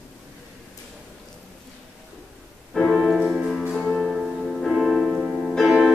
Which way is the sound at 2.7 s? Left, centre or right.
Centre.